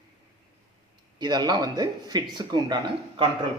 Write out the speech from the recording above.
இதெல்லாம் வந்து ஃபிட்ஸுக்கு உண்டான கண்ட்ரோல்.